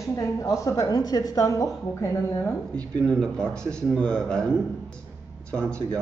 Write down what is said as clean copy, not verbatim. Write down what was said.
Denn außer bei uns jetzt dann noch wo kennenlernen? Ich bin in der Praxis in Maria Rain, 20 Jahre.